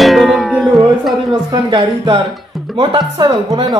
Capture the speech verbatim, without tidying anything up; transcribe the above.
মদনত গেলো হয়, চাৰি পাঁচখন গাড়ী তাৰ। মই তাক চাই ভাল পোৱা নাই।